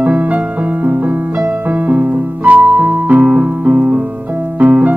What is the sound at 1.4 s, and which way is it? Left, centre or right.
Electric piano, right.